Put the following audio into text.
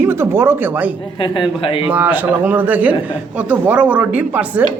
ডিম তো বড় কে ভাই? ভাই। মাশাআল্লাহ বন্ধুরা দেখেন কত বড় বড় ডিম পারছে।